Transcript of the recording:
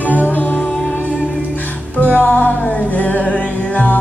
Brother.